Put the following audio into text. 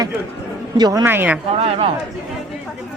อยู่ข้างในนะ เข้าได้เปล่า?